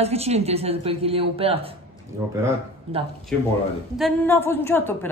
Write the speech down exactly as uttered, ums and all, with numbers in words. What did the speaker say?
Că ce îl interesează pe el, că el e operat. E operat? Da. Ce boală are? Dar nu a fost niciodată operat.